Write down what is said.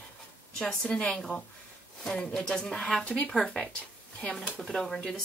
Just at an angle. And it doesn't have to be perfect. Okay, I'm going to flip it over and do the